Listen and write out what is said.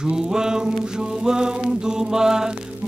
João, João do Mar.